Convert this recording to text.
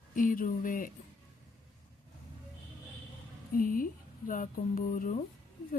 ಇರುವೆ. ಈ ರಾಕೊಂಬೂರು.